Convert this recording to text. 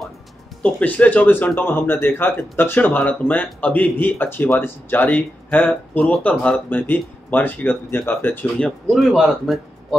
तो पिछले 24 घंटों में हमने देखा कि दक्षिण भारत में अभी भी अच्छी बारिश जारी है, पूर्वोत्तर भारत में भी बारिश की गतिविधियां काफ़ी अच्छी हुई हैं, पूर्वी भारत में और।